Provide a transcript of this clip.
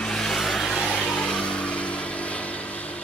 (no speech)